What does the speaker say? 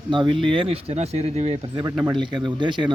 ನಾವಿಲ್ಲಿ ಏನು ಇಷ್ಟು ಜನ ಸೇರಿದ್ದೀವಿ ಪ್ರತಿಭಟನೆ ಮಾಡಲಿಕ್ಕೆ, ಅದರ ಉದ್ದೇಶ ಏನು?